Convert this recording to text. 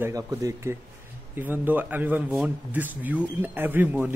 जाएगा आपको देख के। Even though everyone want this view in every morning.